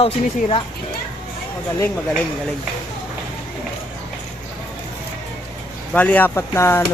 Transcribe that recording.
Sinisira. Magaling, magaling, magaling. Bali, apat na ano.